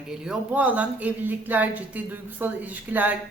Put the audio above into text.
geliyor. Bu alan evlilikler, ciddi duygusal ilişkiler,